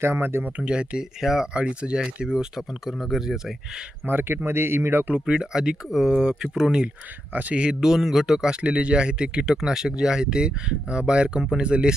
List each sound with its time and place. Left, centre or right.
0.0 s speech: right
0.6 s speech: centre
1.2 s speech: centre
1.5 s speech: centre
4.0 s speech: right
4.4 s speech: right
5.1 s speech: centre
7.3 s speech: right
7.6 s speech: centre
8.6 s speech: right